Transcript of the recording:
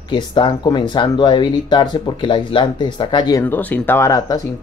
que están comenzando a debilitarse porque el aislante está cayendo, cinta barata, cinta